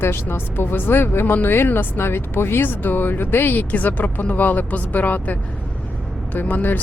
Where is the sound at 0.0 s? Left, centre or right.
Left.